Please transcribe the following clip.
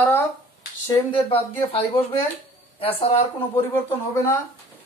Same that বাদ গিয়ে phi বসবে, এছাড়া আর কোনো পরিবর্তন হবে না।